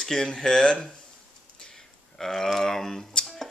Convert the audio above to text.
Skinhead.